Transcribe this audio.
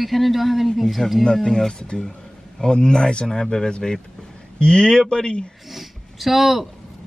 We kind of don't have anything to do. We have nothing else to do. Oh, nice, and I have Bebe's vape. Yeah, buddy. So.